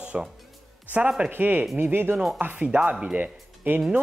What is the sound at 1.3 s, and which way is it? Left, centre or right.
Speech, right.